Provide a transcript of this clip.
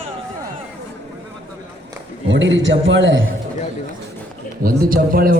ಹೊಡೀರಿ ಚಪ್ಪಾಳೆ, ಒಂದು ಚಪ್ಪಾಳೆ.